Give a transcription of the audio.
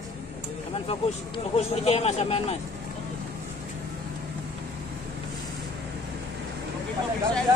Sampean fokus, fokus iki ya Mas, sampean Mas.